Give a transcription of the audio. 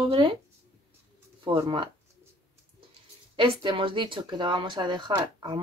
Sobreformado. Este hemos dicho que lo vamos a dejar a